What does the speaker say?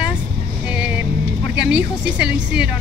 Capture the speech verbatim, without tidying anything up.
Eh, porque a mi hijo sí se lo hicieron.